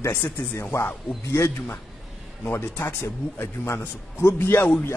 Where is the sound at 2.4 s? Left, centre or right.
Left.